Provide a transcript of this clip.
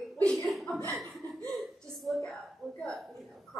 You know, just look up, you know,